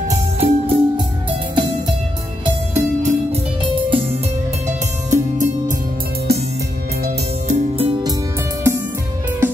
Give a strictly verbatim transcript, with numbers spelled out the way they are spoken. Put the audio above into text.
(no speech)